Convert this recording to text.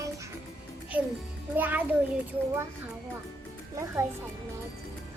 ค่ะ เห็นเวลาดู YouTube ว่าเขาอะไม่เคยใส่แมส.